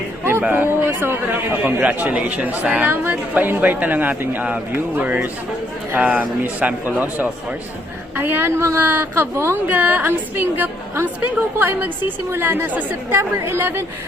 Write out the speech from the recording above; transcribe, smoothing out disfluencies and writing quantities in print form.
Diba? Opo, sobra po. Congratulations, Sam. Salamat po. Pa-invite na lang ating viewers, Miss Sam Coloso, of course. Ayan mga kabongga, ang Spingo po ay magsisimula na sa September 11.